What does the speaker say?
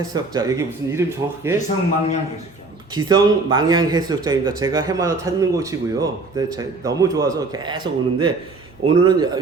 해수욕장, 여기 무슨 이름 정확하게? 기성망양 해수욕장. 기성 망양 해수욕장입니다. 제가 해마다 찾는 곳이고요. 근데 너무 좋아서 계속 오는데 오늘은